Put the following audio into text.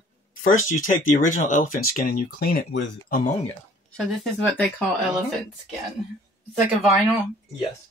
First, you take the original elephant skin and you clean it with ammonia. So this is what they call elephant skin. It's like a vinyl? Yes.